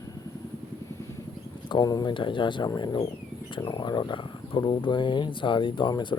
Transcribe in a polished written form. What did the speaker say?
ကောင်းလုံးမင်းထိုင်ရရှာမယ်လို့ကျွန်တော်ကတော့ဒါဖရိုတွင်းစာစီသွားမယ်ဆို။